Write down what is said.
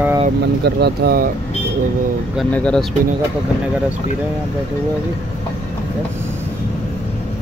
मन कर रहा था वो गन्ने का रस पीने का, तो गन्ने का रस पी रहे हैं यहाँ बैठे हुए अभी। यस।